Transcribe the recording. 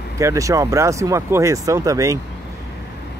Quero deixar um abraço e uma correção também.